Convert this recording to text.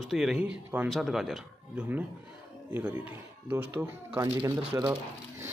दोस्तों ये रही 5-7 गाजर जो हमने ये करी थी। दोस्तों कांजी के अंदर ज़्यादा।